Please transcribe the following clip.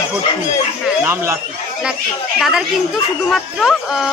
2, নাম lucky. Lucky. দাদার কিন্তু শুধুমাত্র।